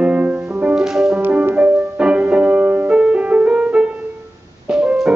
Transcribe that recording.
(no speech)